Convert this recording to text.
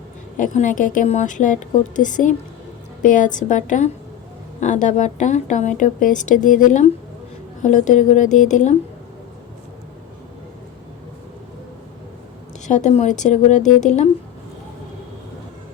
এখন একে একে মশলা অ্যাড করতেছি। পেঁয়াজ বাটা, আদা বাটা, টমেটো পেস্ট দিয়ে দিলাম, হলুদের গুঁড়ো দিয়ে দিলাম, সাথে মরিচের গুঁড়ো দিয়ে দিলাম।